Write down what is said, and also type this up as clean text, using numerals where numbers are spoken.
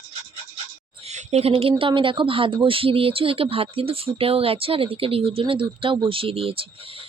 এখানে কিন্তু আমি দেখো ভাত বসিয়ে দিয়েছি, ওদিকে ভাত কিন্তু ফুটেও গেছে, আর এদিকে রিহুর জন্য দুধটাও বসিয়ে দিয়েছি।